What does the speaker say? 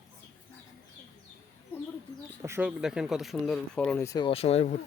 দর্শক দেখেন কত সুন্দর ফলন হয়েছে অসময়ে।